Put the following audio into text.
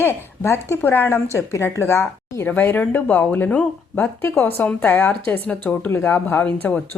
భక్తి పురాణం చెప్పినట్లుగా 22 బావులను భక్తి కోసం తయారు చేసిన చోటులుగా భావించవచ్చు.